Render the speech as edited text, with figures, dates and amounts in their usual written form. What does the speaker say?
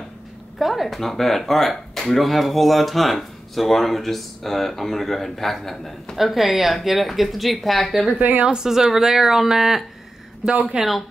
Got it. Not bad. All right, we don't have a whole lot of time, so why don't we just, I'm going to go ahead and pack that then. Okay, yeah, get the Jeep packed. Everything else is over there on that dog kennel.